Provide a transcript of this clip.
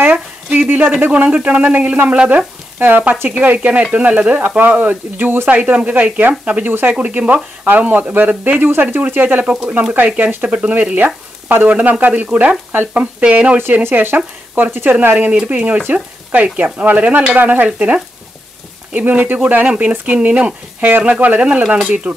രീതിയിൽ അതിൻ്റെ ഗുണം കിട്ടണമെന്നുണ്ടെങ്കിൽ നമ്മളത് പച്ചയ്ക്ക് കഴിക്കാൻ ഏറ്റവും നല്ലത്. അപ്പോൾ ജ്യൂസായിട്ട് നമുക്ക് കഴിക്കാം. അപ്പോൾ ജ്യൂസായി കുടിക്കുമ്പോൾ അത് വെറുതെ ജ്യൂസ് അടിച്ച് കുടിച്ചാൽ ചിലപ്പോൾ നമുക്ക് കഴിക്കാൻ ഇഷ്ടപ്പെട്ടെന്ന് വരില്ല. അപ്പം അതുകൊണ്ട് നമുക്ക് അതിൽ കൂടെ അല്പം തേൻ ഒഴിച്ചതിന് ശേഷം കുറച്ച് ചെറുനാരങ്ങ നീര് പിഴിഞ്ഞൊഴിച്ച് കഴിക്കാം. വളരെ നല്ലതാണ് ഹെൽത്തിന്, ഇമ്മ്യൂണിറ്റി കൂടാനും പിന്നെ സ്കിന്നിനും ഹെയറിനൊക്കെ വളരെ നല്ലതാണ് ബീട്രൂട്ട്.